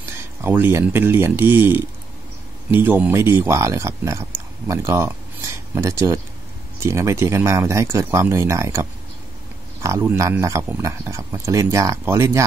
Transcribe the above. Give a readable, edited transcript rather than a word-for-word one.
เอาเหรียญเป็นเหรียญที่ นิยมไม่ดีกว่าเลยครับนะครับ มันจะเจอ เถียงกันไปเถียงกันมา มันจะให้เกิดความเหนื่อยหน่ายกับ พระรุ่นนั้นนะครับผมนะครับ มันจะเล่นยากพอเล่นยาก